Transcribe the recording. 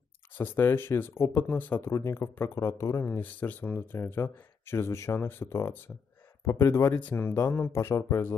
состоящая из опытных сотрудников прокуратуры, Министерства внутренних дел, чрезвычайных ситуаций. По предварительным данным, пожар произошел.